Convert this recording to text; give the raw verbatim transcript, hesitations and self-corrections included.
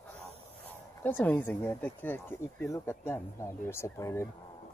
That's amazing. Yeah, like, like, if you look at them, now they're separated.